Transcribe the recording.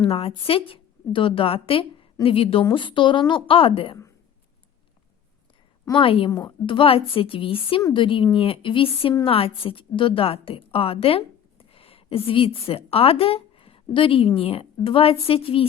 18 додати невідому сторону АД. Маємо 28 дорівнює 18 додати АД. Звідси АД дорівнює 28.